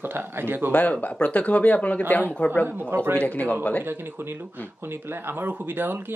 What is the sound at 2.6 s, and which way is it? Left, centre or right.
Speech, right.